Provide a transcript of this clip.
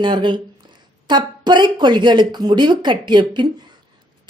தப்பறை கொள்கைகளுக்கு முடிவு கட்டிய பின்.